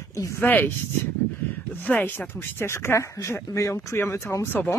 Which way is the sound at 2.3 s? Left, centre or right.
Left.